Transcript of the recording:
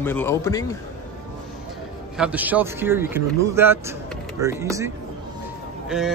Middle opening. You have the shelf here, you can remove that, very easy. And